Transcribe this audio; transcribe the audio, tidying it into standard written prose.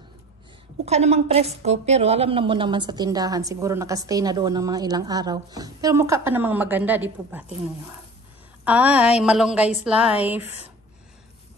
Mukha namang presko, pero alam na mo naman sa tindahan, siguro nakastay na doon ng mga ilang araw. Pero mukha pa namang maganda, di po ba? Tingnan nyo. Ay, malunggay's life.